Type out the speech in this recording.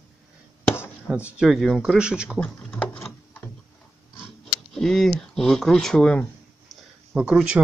Отстегиваем крышечку и выкручиваем.